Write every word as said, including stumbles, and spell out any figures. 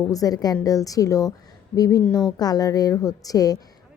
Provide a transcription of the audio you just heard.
রোজের ক্যান্ডেল ছিল, বিভিন্ন কালারের হচ্ছে।